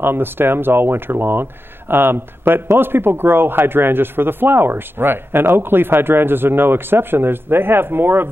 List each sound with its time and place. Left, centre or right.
0.0 s speech: right